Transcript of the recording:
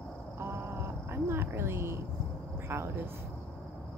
I'm not really proud of.